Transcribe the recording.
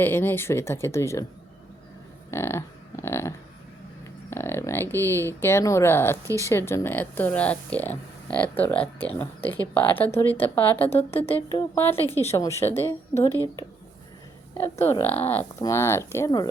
এনে শুয়ে থাকে দুইজন। হ্যাঁ হ্যাঁ। ম্যাগি কেন রাগ, কিসের জন্য এত রাগ কেন, এত রাগ কেন? দেখি পাটা ধরিতে, পাটা ধরতে দে একটু, পাটা কি সমস্যা, দে ধরি একটু। এত রাগ তোমার কেন?